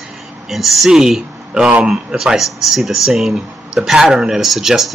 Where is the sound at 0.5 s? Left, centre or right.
Centre.